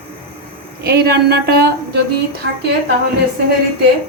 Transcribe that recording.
এই রান্নাটা যদি থাকে তাহলে সেহেরিতে।